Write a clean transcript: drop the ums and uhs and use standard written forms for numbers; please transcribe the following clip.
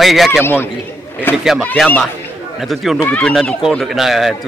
Gĩkĩ gĩa Kĩamwangi nĩ kĩama kĩama na tũtirĩ ũndũ ũngĩ twĩna na.